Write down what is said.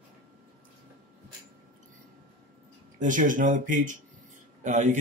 This here's another peach. You